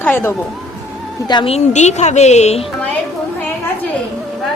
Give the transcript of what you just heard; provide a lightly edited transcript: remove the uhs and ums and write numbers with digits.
খাইয়ে দেবো, vitamin D খাবে। মায়ের ঘুম হয়ে গেছে, এবার।